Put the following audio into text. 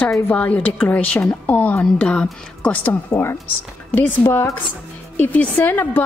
Value declaration on the custom forms. This box, if you send a